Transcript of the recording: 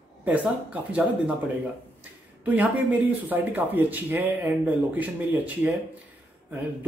पैसा काफ़ी ज़्यादा देना पड़ेगा। तो यहाँ पे मेरी सोसाइटी काफ़ी अच्छी है एंड लोकेशन मेरी अच्छी है।